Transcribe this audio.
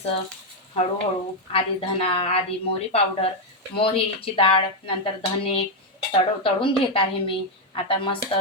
हळूहळू आधी धना, आधी मोहरी पावडर, मोहरीची डाळ, नंतर धने तळून घेत आहे मी. आता मस्त.